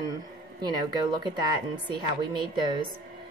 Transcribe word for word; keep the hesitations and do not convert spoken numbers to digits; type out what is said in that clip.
You know, go look at that and see how we made those.